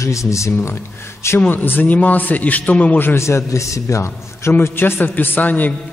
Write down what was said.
Жизни земной. Чем он занимался и что мы можем взять для себя? Что мы часто в Писании